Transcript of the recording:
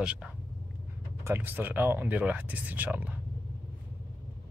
stage 1، نقلب stage 1 ونديرو واحد test ان شاء الله.